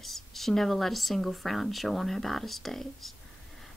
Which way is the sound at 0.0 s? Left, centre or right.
Centre.